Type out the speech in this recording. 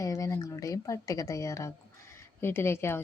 സേവനങ്ങളുടെയും പട്ടിക തയ്യാറാക്കൂ. വീട്ടിലേക്ക്.